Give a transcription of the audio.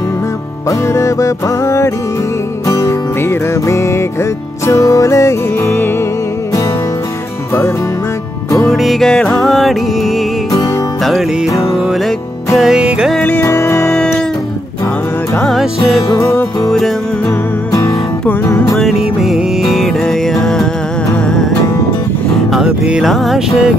പറവ പാടി നിറമേഘച്ചോലയിൽ വർണ്ണക്കൊടികളാടി തളിരോലക്കൈകളിൽ ആകാശഗോപുരം പൊന്മണിമേടയായി അഭിലാഷ.